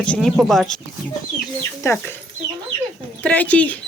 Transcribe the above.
Чи ні, побачимо. Так. Третій.